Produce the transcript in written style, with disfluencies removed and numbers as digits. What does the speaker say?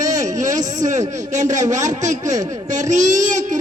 இயேசு என்ற வார்த்தைக்கு பெரிய.